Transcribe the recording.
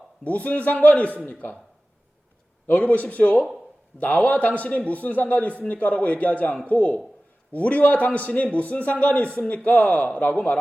무슨 상관이 있습니까? 여기 보십시오. 나와 당신이 무슨 상관이 있습니까? 라고 얘기하지 않고 우리와 당신이 무슨 상관이 있습니까? 라고 말합니다.